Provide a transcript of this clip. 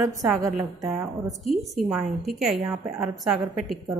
अरब सागर लगता है और उसकी सीमाएं, ठीक है, यहाँ पे अरब सागर पे टिक करो।